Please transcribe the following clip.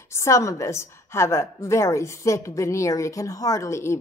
Some of us have a very thick veneer. You can hardly